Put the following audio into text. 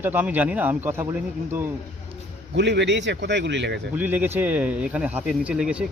এটা তো আমি জানি না, আমি কথা বলিনি, কিন্তু গুলি বেরিয়েছে? কোথায় গুলি লেগেছে? গুলি লেগেছে এখানে হাতের নিচে লেগেছে।